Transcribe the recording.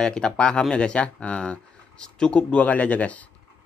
Kita paham ya guys ya. Nah, cukup dua kali aja guys.